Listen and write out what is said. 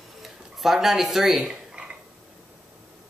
593.